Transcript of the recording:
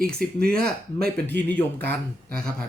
อีก 10 เนื้อไม่เป็นที่นิยมกันนะครับ